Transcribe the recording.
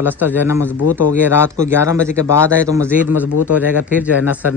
Plaster जो है ना मजबूत हो गया। रात को 11 बजे के बाद आए तो मज़ीद मजबूत हो जाएगा, फिर जो है ना असर।